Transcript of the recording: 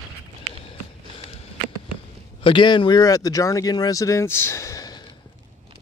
Again, we're at the Jarnagin residence.